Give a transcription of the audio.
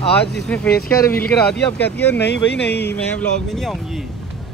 आज इसने फेस क्या रिवील करा दिया, अब कहती है नहीं भाई नहीं, मैं व्लॉग में नहीं आऊँगी।